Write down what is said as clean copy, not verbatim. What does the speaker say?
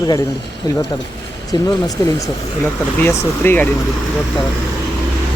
ಗಾಡಿ ನೋಡಿ, ಇಲ್ಲಿ ಬರ್ತಾರೆ. ಚಿನ್ನೂರು ಮಸ್ಕಿ ಲಿಂಗ್ಸೂರು ಇಲ್ಲಿ ಹೋಗ್ತಾರೆ. BS 3 ಗಾಡಿ ನೋಡಿ, ಇಲ್ಲಿ ಹೋಗ್ತಾರೆ.